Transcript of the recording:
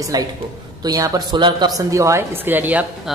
इस लाइट को। तो यहाँ पर सोलर का ऑप्शन दिया हुआ है, इसके जरिए आप।